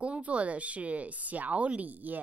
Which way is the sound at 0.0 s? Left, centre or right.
Right.